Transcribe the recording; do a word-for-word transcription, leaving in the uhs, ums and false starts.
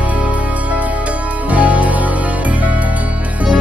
(no speech)